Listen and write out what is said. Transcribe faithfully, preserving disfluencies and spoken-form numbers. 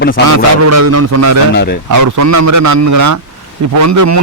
சாப்பிடக்கூடாதுன்னு சொன்னார். சொன்னாரு. அவர் சொன்ன மாதிரியே நான். இப்போ வந்து மூணு.